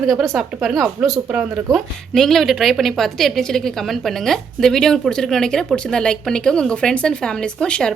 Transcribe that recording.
அதுக்கப்புறம் சாப்பிட்டு பாருங்கள், அவ்வளோ சூப்பராக வந்திருக்கும். நீங்களும் வீட்டில் ட்ரை பண்ணி பார்த்துட்டு எப்படின்னு சொல்லி கமெண்ட் பண்ணுங்கள். இந்த வீடியோ உங்களுக்கு பிடிச்சிருக்குன்னு நினைக்கிறேன். பிடிச்சிருந்தா லைக் பண்ணிக்கோங்க. உங்கள் ஃப்ரெண்ட்ஸ் அண்ட் ஃபேமிலிஸ்க்கும் ஷேர்.